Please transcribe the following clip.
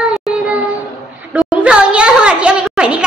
Đúng rồi nhá, không là chị em mình phải đi.